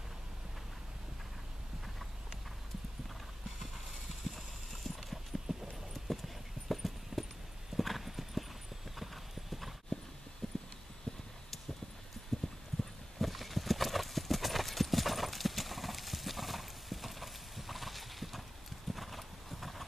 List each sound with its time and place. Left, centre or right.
4.8 s clip-clop: centre
5.7 s a sound: centre
7.7 s clip-clop: centre
10.4 s clip-clop: centre
11.1 s vehicle: left
13.2 s clip-clop: centre